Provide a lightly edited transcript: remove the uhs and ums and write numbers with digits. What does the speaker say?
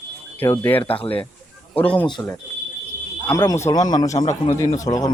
কেউ দের থাকলে ওরকমও চলের। আমরা মুসলমান মানুষ, আমরা কোনোদিনও সড়কের।